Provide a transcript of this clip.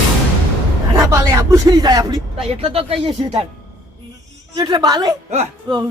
નાના બાલે, આપણું શેની જાય આપણી? એટલે તો કહીએ છીએ તાર. એટલે બાલે. હા.